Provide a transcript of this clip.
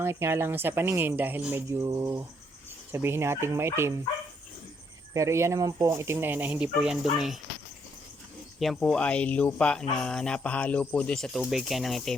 Pangit nga lang sa paningin dahil medyo sabihin nating maitim. Pero iyan naman po ang itim na yan ay hindi po yan dumi. Yan po ay lupa na napahalo po doon sa tubig kaya ng itim.